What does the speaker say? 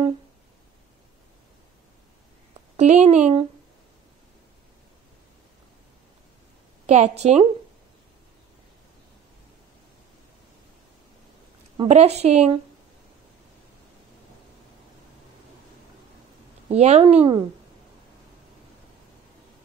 Cleaning, catching, brushing, yawning.